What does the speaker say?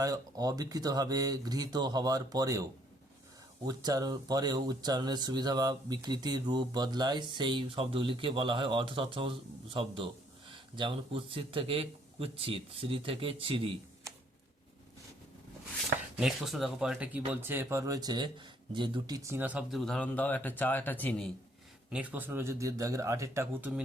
অবিকৃতভাবে গৃহীত হওয়ার পরেও উচ্চারণের সুবিধা বা বিকৃতির রূপ বদলায়, সেই শব্দগুলিকে বলা হয় অর্ধতৎসম শব্দ। যেমন কুৎসিত থেকে কুৎসিত, শ্রী থেকে ছিরি। নেক্সট প্রশ্ন দেখো পরেরটা কি বলছে। এরপর রয়েছে যে দুটি চীনা শব্দের উদাহরণ দাও, একটা চা, একটা চিনি। নেক্সট প্রশ্ন রয়েছে দুইয়ের দাগের আটেরটা কুতুব।